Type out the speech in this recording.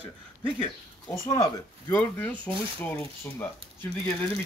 Peki Osman abi, gördüğün sonuç doğrultusunda şimdi gelelim.